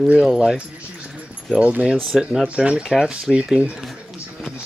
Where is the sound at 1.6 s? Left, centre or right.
Right.